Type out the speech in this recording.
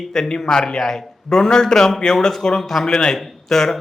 त्यांनी मारली आहे. डोनाल्ड ट्रम्प एवढंच करून थांबले नाहीत, तर